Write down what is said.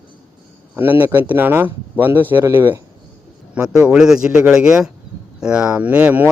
11ನೇ ಕಂತಿನ ಹಣ ಬಂದು ಸೇರಲಿವೆ. ಮತ್ತು ಉಳಿದ ಜಿಲ್ಲೆಗಳಿಗೆ ಮೇ.